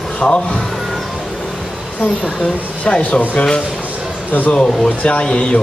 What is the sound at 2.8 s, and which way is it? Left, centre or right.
Speech, left.